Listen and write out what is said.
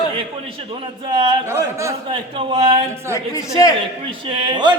1900, 2000, 2051, 2100. 2100.